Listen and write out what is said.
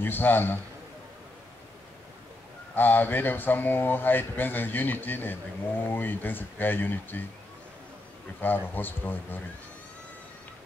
Sana. Abele busa mu high dependency unit nende mu intensive care unit, Referral Hospital Eldoret.